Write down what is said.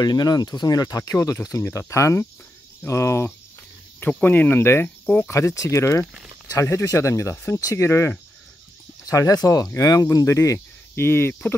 열리면은 두 송이를 다 키워도 좋습니다. 단 조건이 있는데 꼭 가지치기를 잘 해주셔야 됩니다. 순치기를 잘 해서 영양분들이 이 포도